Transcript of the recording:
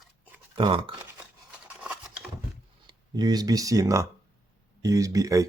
Так. USB-C на USB-A.